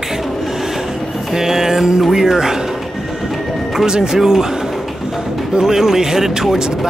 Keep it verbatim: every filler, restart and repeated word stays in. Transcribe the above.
And we are cruising through Little Italy, headed towards the back.